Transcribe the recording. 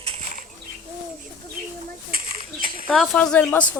Oo, şu kadar yemek. Daha fazla elmas var.